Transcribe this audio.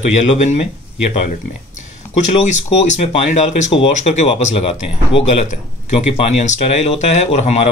तो येलो बिन में या टॉयलेट में। कुछ लोग इसको इसमें पानी डालकर इसको वॉश करके वापस लगाते हैं, वो गलत है, क्योंकि पानी अनस्टेराइल होता है और हमारा